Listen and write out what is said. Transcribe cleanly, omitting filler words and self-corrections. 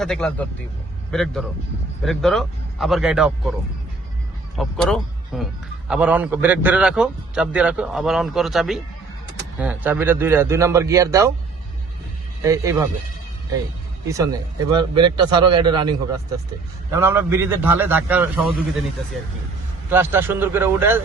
সাথে ক্লাচ ধরতে হইব। ব্রেক ধরো, ব্রেক ধরো, আবার গাড়িটা অফ করো, অফ করো। আবার অন, ব্রেক ধরে রাখো, চাপ দিয়ে রাখো, আবার অন করো চাবি। হ্যাঁ, চাবিটা দুই নম্বর গিয়ার দাও, এইভাবে, এই পিছনে। এবার ব্রেকটা ছাড়ো, গাড়িটা রানিং হোক আস্তে আস্তে। যেমন আমরা ব্রিজের ঢালে ধাক্কার সহযোগিতা নিতেছি আর কি। ক্লাচটা সুন্দর করে উঠে।